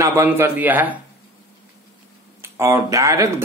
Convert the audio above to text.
बंद कर दिया है और डायरेक्ट।